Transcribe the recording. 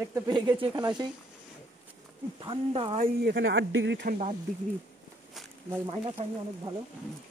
দেখতে পেয়ে গেছি এখানে এসেই। কি ঠান্ডা ভাই, এখানে 8 ডিগ্রি ঠান্ডা, 8 ডিগ্রি ভাই, মাইনাস হয়নি, অনেক ভালো।